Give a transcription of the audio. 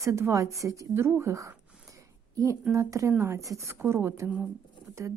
Це 20 других. І на 13 скоротимо, буде.